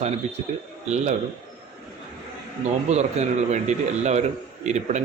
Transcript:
അവസാനിപ്പിച്ചിട്ട് എല്ലാവരും നോമ്പ് തുറക്കുന്നതിന് വേണ്ടിയിട്ട് എല്ലാവരും ഇരിപ്പിടം.